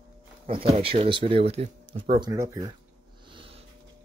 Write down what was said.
I thought I'd share this video with you. I've broken it up here.